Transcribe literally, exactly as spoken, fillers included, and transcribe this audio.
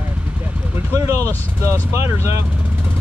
We cleared all the, the spiders out.